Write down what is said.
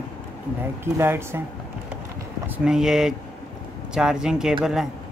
Black की lights हैं। इसमें ये चार्जिंग केबल है।